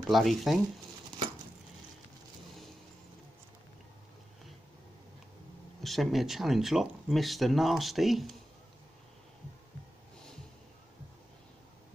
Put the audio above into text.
Bloody thing. They sent me a challenge lock, Mr. Nasty.